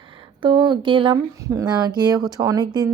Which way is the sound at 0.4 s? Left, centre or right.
Centre.